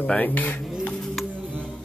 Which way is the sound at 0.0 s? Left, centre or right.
Left.